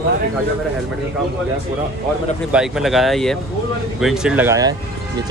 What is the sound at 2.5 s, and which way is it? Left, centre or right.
Speech, centre.